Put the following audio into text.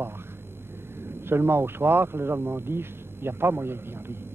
Seulement au soir, les Allemands disent, il n'y a pas moyen d'y aller.